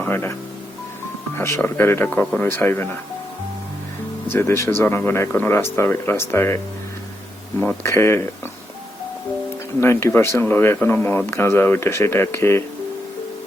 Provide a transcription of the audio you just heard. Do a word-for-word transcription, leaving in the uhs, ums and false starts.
হয় না। আর সরকার এটা কখনোই চাইবে না যে দেশের জনগণ এখনো রাস্তা রাস্তায় মদ খেয়ে, নাইনটি পার্সেন্ট লোক এখনো মদ, গাঁজা, ওইটা সেটা খেয়ে।